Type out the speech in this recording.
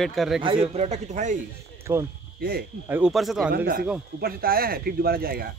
Wait कर रहे हैं किसी पर्यटक तो है ही। कौन? ये अभी ऊपर से तो आने किसी को, ऊपर से तो आया है, फिर दोबारा जाएगा।